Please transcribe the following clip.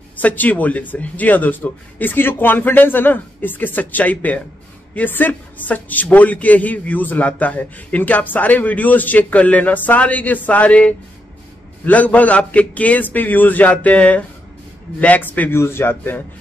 सच्ची बोली से। जी हाँ दोस्तों, इसकी जो कॉन्फिडेंस है ना, इसके सच्चाई पे है। ये सिर्फ सच बोल के ही व्यूज लाता है। इनके आप सारे वीडियोस चेक कर लेना, सारे के सारे लगभग आपके केस पे व्यूज जाते हैं, लैक्स पे व्यूज जाते हैं।